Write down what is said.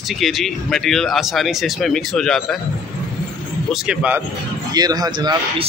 60 kg material आसानी से इसमें मिक्स हो जाता है। उसके बाद ये रहा जनाब इस।